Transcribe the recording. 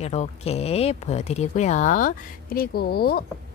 이렇게 보여드리고요. 그리고